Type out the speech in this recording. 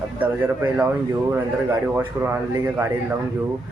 दरवाजाला पहिले लावून घेऊ, नंतर गाडी वॉश करून आणली की गाडी लावून घेऊ.